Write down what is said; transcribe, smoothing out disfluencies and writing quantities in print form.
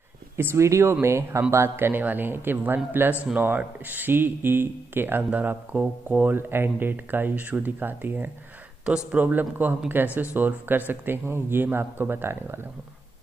इस वीडियो में हम बात करने वाले हैं कि OnePlus Nord CE के अंदर आपको कॉल एंडेड का इशू दिखाती है, तो उस प्रॉब्लम को हम कैसे सॉल्व कर सकते हैं ये मैं आपको बताने वाला हूँ।